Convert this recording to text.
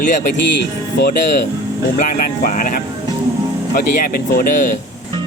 เลือกไปที่โฟลเดอร์มุมล่างด้านขวานะครับ เขาจะแยกเป็นโฟลเดอร์